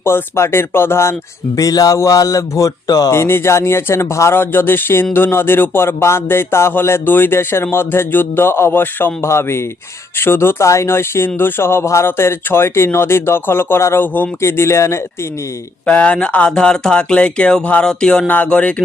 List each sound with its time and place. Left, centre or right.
0.0 s speech: left
1.5 s speech: left
3.1 s speech: left
4.4 s a sound: left
9.2 s speech: left
10.2 s a sound: left
10.7 s speech: left
12.0 s a sound: left
14.4 s speech: left
15.9 s speech: centre